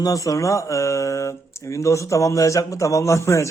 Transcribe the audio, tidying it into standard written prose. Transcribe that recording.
Bundan sonra Windows'u tamamlayacak mı, tamamlanmayacak.